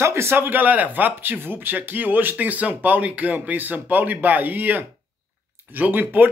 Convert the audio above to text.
Salve, salve, galera! VaptVupt aqui. Hoje tem São Paulo em campo, hein? São Paulo e Bahia. Jogo